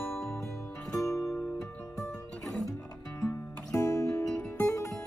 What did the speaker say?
(no speech)